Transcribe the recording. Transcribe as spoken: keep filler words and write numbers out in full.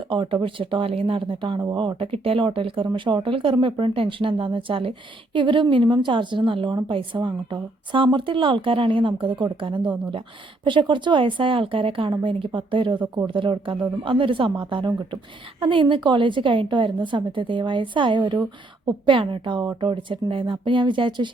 Auto പിടിച്ചിട്ടോ അല്ലെങ്കിൽ നടന്നിട്ടാണോ പോവുക. Auto കിട്ടിയാൽ ഓട്ടോയിൽ കയറും. പക്ഷേ ഓട്ടോയിൽ കയറുമ്പോൾ എപ്പോഴും ടെൻഷൻ എന്താണെന്ന് വെച്ചാൽ ഇവർ മിനിമം ചാർജിന് നല്ലോണം പൈസ വാങ്ങും കേട്ടോ. സാമർഥ്യമുള്ള ആൾക്കാരാണെങ്കിൽ നമുക്കത് കൊടുക്കാനും തോന്നില്ല. പക്ഷേ കുറച്ച് വയസ്സായ ആൾക്കാരെ കാണുമ്പോൾ എനിക്ക് പത്തോ ഇരുപതോ കൂടുതൽ കൊടുക്കാൻ തോന്നും. അന്നൊരു സമാധാനവും കിട്ടും. അന്ന് ഇന്ന് കോളേജ് കഴിഞ്ഞിട്ട് വരുന്ന സമയത്ത് ഇതേ വയസ്സായ ഒരു ഉപ്പയാണ് കേട്ടോ ഓട്ടോ ഓടിച്ചിട്ടുണ്ടായിരുന്നത്. അപ്പോൾ ഞാൻ വിചാരിച്ചു.